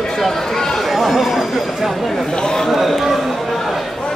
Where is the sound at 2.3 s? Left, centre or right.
Left.